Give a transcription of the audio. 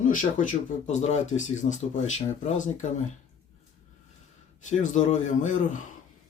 Ну, ще хочу поздравити всіх з наступаючими праздниками. Всім здоров'я, миру.